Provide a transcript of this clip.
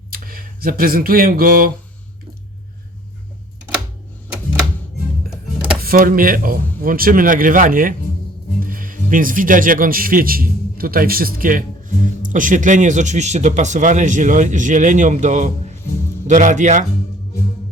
Zaprezentuję go w formie, o, włączymy nagrywanie, więc widać, jak on świeci. Tutaj wszystkie oświetlenie jest oczywiście dopasowane zielenią do radia.